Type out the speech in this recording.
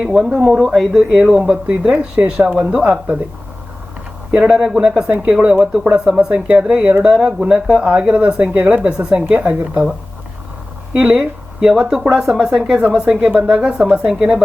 1, 3, 5, 7, 9 ಇದ್ದರೆ ಶೇಷ 1 ಆಗ್ತದೆ. ಎರಡರ ಗುಣಕ ಸಂಖ್ಯೆಗಳು ಯಾವತ್ತೂ ಕೂಡ ಸಮಸಂಖ್ಯೆ ಆದರೆ, ಎರಡರ ಗುಣಕ ಆಗಿರದ ಸಂಖ್ಯೆಗಳೇ ಬೆಸ ಸಂಖ್ಯೆ ಆಗಿರ್ತಾವೆ. ಇಲ್ಲಿ ಯಾವತ್ತೂ ಕೂಡ ಸಮಸಂಖ್ಯೆ ಸಮಸಂಖ್ಯೆ ಬಂದಾಗ ಸಮಸಂಖ್ಯೆನೇ.